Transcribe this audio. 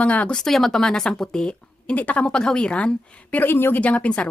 Mga gusto ya magpamana sang puti, hindi ta kamo paghawiran, pero inyo gid ya nga pinsaron.